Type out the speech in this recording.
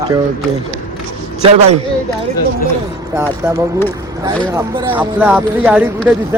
Okay, चल भाई. तर आता बघू आपली गाडी कुठे दिसत.